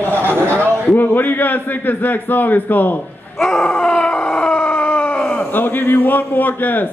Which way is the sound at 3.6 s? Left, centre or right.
Centre.